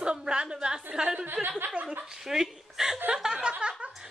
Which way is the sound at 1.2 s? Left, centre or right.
Right.